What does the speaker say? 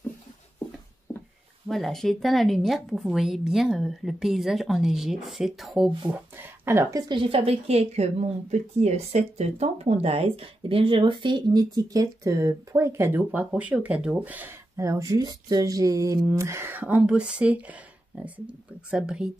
Voilà, j'ai éteint la lumière pour que vous voyez bien le paysage enneigé, c'est trop beau. Alors, qu'est-ce que j'ai fabriqué avec mon petit set tampon dies? Eh bien, j'ai refait une étiquette pour les cadeaux, pour accrocher aux cadeaux. Alors, juste, j'ai embossé, ça brille.